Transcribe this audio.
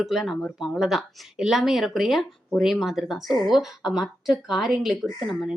நம்ம இருப்போம். அவ்வளோதான். எல்லாமே ஏறக்குறைய ஒரே மாதிரி தான். ஸோ மற்ற காரியங்களை குறித்து நம்ம.